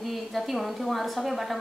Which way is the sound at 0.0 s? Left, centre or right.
Centre.